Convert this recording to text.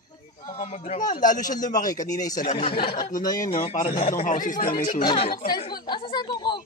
Lalo siyang lumaki. Kanina isa lang yun. Tatlo na yun, no? Para tatlong houses na may sunog. Oh. Cellphone. Asa cellphone ko?